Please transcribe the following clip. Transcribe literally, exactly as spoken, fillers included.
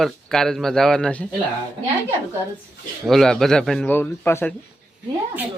કારજમાં જવાના છે. ઓલા બધા ભાઈ બહુ નથી પાછા છે.